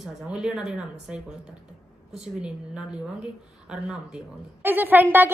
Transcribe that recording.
आ जाऊंगे, लेना देना हमने सही कोनी थारे तै, कुछ भी नहीं, ना लेवांगे और ना हम देवांगे। इसे फैंटा के।